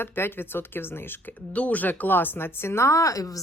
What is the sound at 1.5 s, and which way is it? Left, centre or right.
A woman's voice, left.